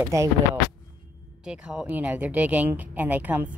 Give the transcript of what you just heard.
They will dig hole, you know, they're digging and they come